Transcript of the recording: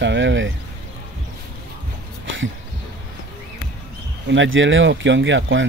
Wewe unajielewa ukiongea kwanza.